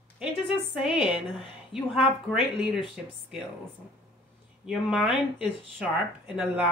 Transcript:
Angels are saying you have great leadership skills. Your mind is sharp and